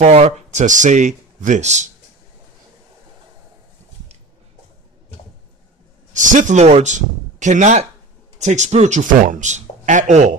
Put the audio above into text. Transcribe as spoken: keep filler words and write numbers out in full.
Far to say this. Sith Lords cannot take spiritual forms at all.